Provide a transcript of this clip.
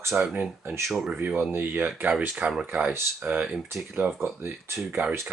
Opening and short review on the Gariz camera case. In particular, I've got the two Gariz